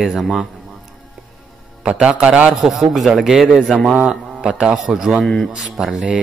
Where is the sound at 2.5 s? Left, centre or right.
Centre.